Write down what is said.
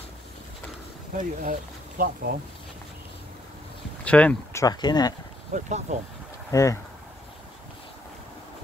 Platform. Train track, innit? What platform? Yeah.